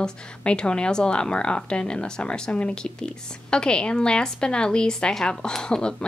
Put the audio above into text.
My toenails a lot more often in the summer, so I'm going to keep these. Okay, and last but not least, I have all of my